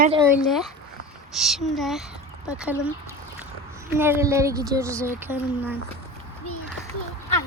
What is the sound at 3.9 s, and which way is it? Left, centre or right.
Speech, centre.